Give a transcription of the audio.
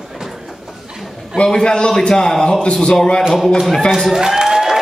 Well, we've had a lovely time. I hope this was all right. I hope it wasn't offensive.